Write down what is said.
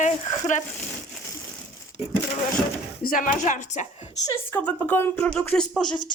Chleb. Proszę, zamrażarce. Wszystko wypakowałem produkty spożywcze.